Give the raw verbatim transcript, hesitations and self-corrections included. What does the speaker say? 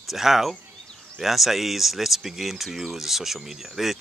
How? The answer is, let's begin to use social media. The